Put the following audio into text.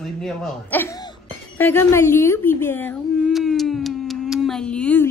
Leave me alone. I got my Luby Bell. My Lulu.